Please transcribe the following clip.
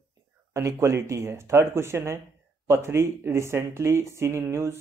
Inequality है। Third question है, Pathri recently seen in news.